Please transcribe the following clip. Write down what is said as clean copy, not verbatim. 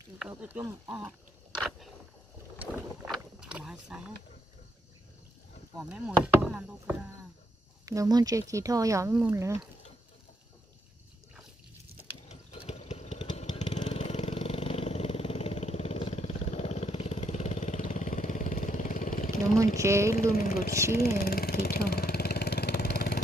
Tao tôi chung mà sai hết. Bỏ mấy mùi có mà đâu cơ. Nó muốn chơi kỳ thôi giỏi mới muốn nữa. Nó muốn chơi luôn mình có chi kỳ thôi.